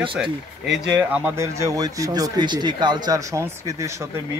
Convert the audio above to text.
আছে? এই যে আমাদের যে ঐতিহ্য, কৃষ্টি, কালচার, সংস্কৃতির সাথে।